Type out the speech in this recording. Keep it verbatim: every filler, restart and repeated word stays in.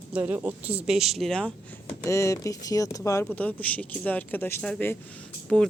otuz beş lira ee, bir fiyatı var. Bu da bu şekilde arkadaşlar ve burada.